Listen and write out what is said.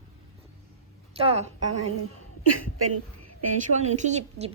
ก็ประมาณนึง เป็นช่วงหนึ่งที่หยิบ